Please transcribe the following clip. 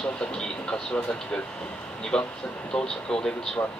柏崎です。2番線到着、お出口は。